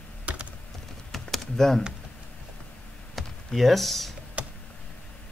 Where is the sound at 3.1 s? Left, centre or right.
Centre.